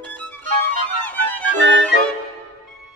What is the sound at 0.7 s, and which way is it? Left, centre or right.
Music, centre.